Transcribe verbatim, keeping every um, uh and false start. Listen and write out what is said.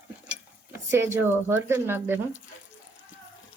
સેજ હળદર નાખ દે હું.